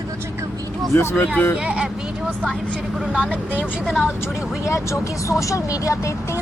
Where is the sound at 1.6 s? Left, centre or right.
Centre.